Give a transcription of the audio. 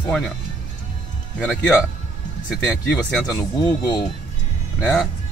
Fone, ó. Tá vendo aqui, ó? Você tem aqui, você entra no Google, né?